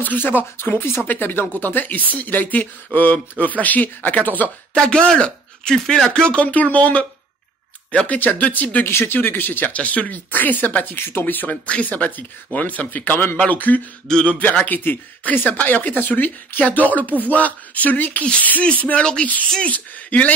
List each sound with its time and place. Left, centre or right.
0.0 s speech: left
4.7 s a man's voice: centre
6.3 s speech: left
8.8 s speech: left
11.6 s speech: left
13.5 s speech: left